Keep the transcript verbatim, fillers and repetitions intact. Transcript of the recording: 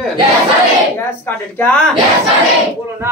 Gas का date क्या? बोलो ना।